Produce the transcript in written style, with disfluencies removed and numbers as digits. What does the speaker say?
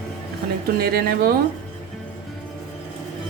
এখন একটু নেড়ে নেব।